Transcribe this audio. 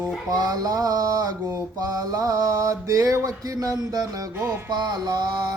Gopala Gopala Devaki Nandan Gopala.